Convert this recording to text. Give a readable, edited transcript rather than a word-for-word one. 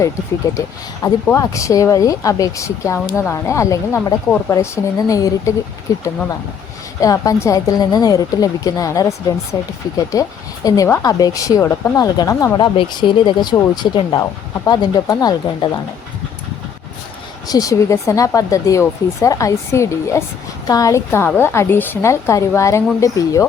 Certificate അതിപ്പോൾ അക്ഷയ വഴി അപേക്ഷിക്കാവുന്നതാണ്, അല്ലെങ്കിൽ നമ്മുടെ കോർപ്പറേഷനിൽ നിന്ന് നേരിട്ട് കിട്ടുന്നതാണ്, പഞ്ചായത്തിൽ നിന്ന് നേരിട്ട് ലഭിക്കുന്നതാണ്. റെസിഡൻസ് സർട്ടിഫിക്കറ്റ് എന്നിവ അപേക്ഷയോടൊപ്പം നൽകണം. നമ്മുടെ അപേക്ഷയിൽ ഇതൊക്കെ ചോദിച്ചിട്ടുണ്ടാവും, അപ്പോൾ അതിന്റെ ഒപ്പം നൽകേണ്ടതാണ്. ശിശുവികസന പദ്ധതി officer, ICDS, Kalikavu, additional Karuvarakundu PO.